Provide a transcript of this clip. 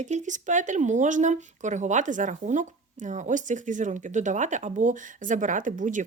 Кількість петель можна коригувати за рахунок ось цих візерунків, додавати або забирати будь-яку.